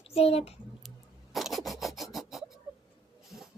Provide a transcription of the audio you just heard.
Zeynep.